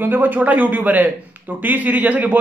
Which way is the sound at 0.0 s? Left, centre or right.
Right.